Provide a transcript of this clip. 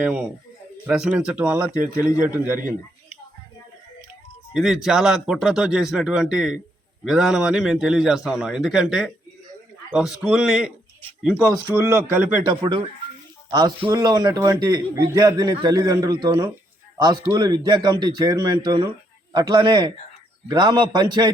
మేము ప్రశ్నించటం వల్ల తెలియజేయటం జరిగింది. ఇది చాలా కుట్రతో చేసినటువంటి విధానం అని మేము తెలియజేస్తా ఉన్నాం. ఎందుకంటే ఒక స్కూల్ని ఇంకొక స్కూల్లో కలిపేటప్పుడు ఆ స్కూల్లో ఉన్నటువంటి విద్యార్థిని తల్లిదండ్రులతోనూ, ఆ స్కూల్ విద్యా కమిటీ చైర్మన్తోనూ, అట్లానే గ్రామ పంచాయతీ.